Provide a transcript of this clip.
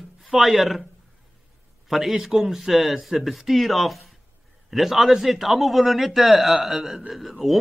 Fire van Eskom se bestuur af. En dis alles net, almal wil nou net hom.